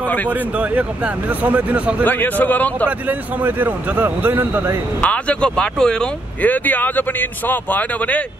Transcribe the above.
पर्यो नि त, एक हप्ता हामीले त समय दिन सक्दैनौँ। यसो गरौँ त, अपराधीलाई नै समय दिएर हुन्छ त, हुँदैन नि त दाइ। आजको बाटो हेरौँ, यदि आज पनि इन्साफ भएन भने।